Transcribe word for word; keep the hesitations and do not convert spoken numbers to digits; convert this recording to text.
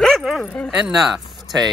Enough, Tay.